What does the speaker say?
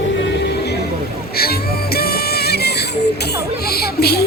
हम दूर होके।